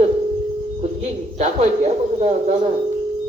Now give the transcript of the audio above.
ಕುತ್ತಿಗೆ ಚಾಕು ಹಾಕಿಯಾ ದಾದಾ?